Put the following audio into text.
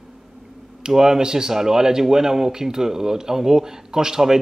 Ouais, mais c'est ça. Alors, elle a dit when I'm working to. En gros, quand je travaille.